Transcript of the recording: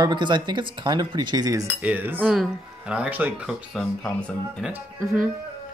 Because I think it's kind of pretty cheesy as is. And I actually cooked some Parmesan in it.